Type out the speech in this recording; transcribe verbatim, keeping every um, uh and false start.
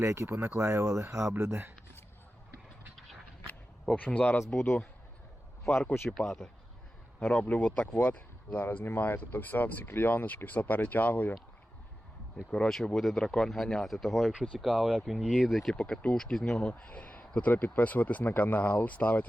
Які понаклеювали, аблюди. В общем, зараз буду фарку чіпати. Роблю от так от. Зараз знімаю тут все, всі клійоночки, все перетягую. І, коротше, буде дракон ганяти. Того, якщо цікаво, як він їде, які покатушки з нього, то треба підписуватись на канал, ставити.